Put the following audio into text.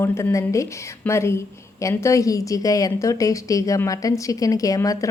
ఉంటుందండి. మరి ఎంతో ఈజీగా ఎంతో టేస్టీగా మటన్ చికెన్కి ఏమాత్రం.